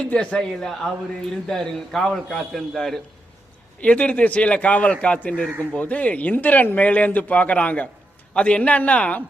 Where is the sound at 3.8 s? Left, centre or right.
Left.